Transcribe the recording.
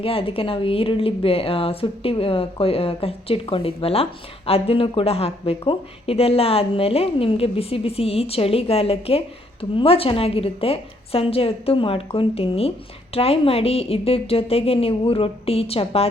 ಅದಕ್ಕೆ ನಾವು ಈರುಳ್ಳಿ ಸುಟ್ಟಿ ಕಚ್ಚಿಟ್ಕೊಂಡಿದ್ವಲ್ಲ, ಅದನ್ನು ಕೂಡ ಹಾಕಬೇಕು. ಇದೆಲ್ಲ ಆದಮೇಲೆ ನಿಮಗೆ ಬಿಸಿ ಬಿಸಿ ಈ ಚಳಿಗಾಲಕ್ಕೆ ತುಂಬ ಚೆನ್ನಾಗಿರುತ್ತೆ. ಸಂಜೆ ಹೊತ್ತು ಮಾಡ್ಕೊಂಡು ತಿನ್ನಿ, ಟ್ರೈ ಮಾಡಿ. ಇದ್ರ ಜೊತೆಗೆ ನೀವು ರೊಟ್ಟಿ, ಚಪಾತಿ.